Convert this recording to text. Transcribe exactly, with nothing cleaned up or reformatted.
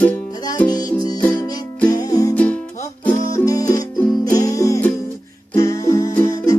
ただ見つめて微笑んでる。あな